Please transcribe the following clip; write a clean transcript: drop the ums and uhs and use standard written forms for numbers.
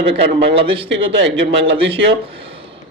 কারণ বাংলাদেশ থেকে তো একজন বাংলাদেশিও।